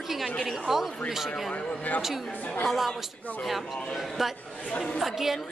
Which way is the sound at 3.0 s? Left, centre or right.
Centre.